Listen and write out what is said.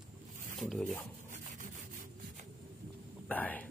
Đưa vô. Đây.